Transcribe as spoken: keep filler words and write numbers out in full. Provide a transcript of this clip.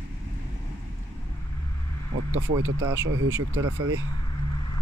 Ott a folytatása a Hősök tere felé.